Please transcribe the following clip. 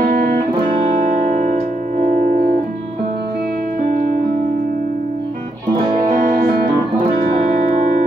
Changes monotonic.